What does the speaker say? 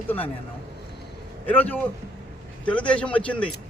నేను ఈరోజు తెలుగుదేశం వచ్చింది.